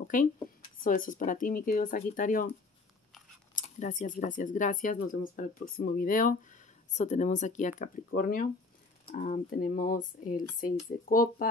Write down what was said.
¿Ok? So, eso es para ti, mi querido Sagitario. Gracias, gracias, gracias. Nos vemos para el próximo video. So, tenemos aquí a Capricornio. Tenemos el 6 de copa.